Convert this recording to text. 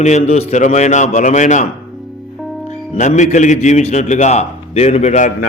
యందు స్థిరమైన బలమైన నమ్మిక కలిగి జీవించినట్లుగా దేవుని బిడ్డ.